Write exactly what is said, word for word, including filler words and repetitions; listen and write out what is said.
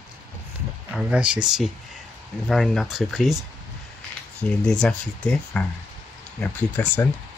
Alors là, je suis devant une entreprise qui est désinfectée, enfin, il n'y a plus personne.